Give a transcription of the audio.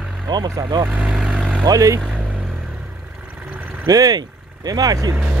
Ó, moçada, ó. Olha aí. Vem, vem mais, filho.